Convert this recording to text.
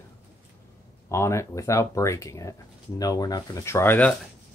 on it without breaking it. No, we're not going to try that.